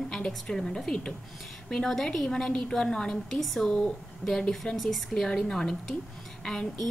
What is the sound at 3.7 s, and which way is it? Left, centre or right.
Speech, centre.